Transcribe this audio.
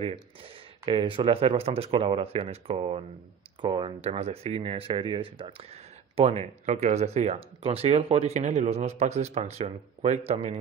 Suele hacer bastantes colaboraciones con temas de cine, series y tal. Pone lo que os decía, consigue el juego original y los nuevos packs de expansión. Quake también.